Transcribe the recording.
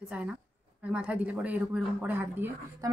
চায় না, মাথায় দিলে পরে এরকম এরকম করে হাত দিয়ে।